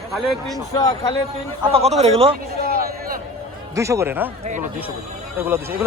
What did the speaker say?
খালি 300, খালি 300। আপা কত করে এগুলো? 200 করে না? এগুলো 200 করে। এগুলো 200। এগুলো।